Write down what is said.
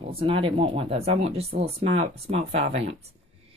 And I didn't want one of those. I want just a little small, small 5 ounce.